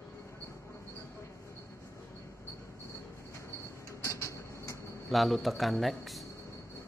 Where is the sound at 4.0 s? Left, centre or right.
Left.